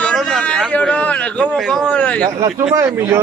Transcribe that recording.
Llorona, ¿cómo? La tumba de mi Llorona.